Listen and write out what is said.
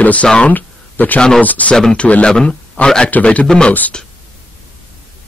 Sound, the channels 7 to 11 are activated the most.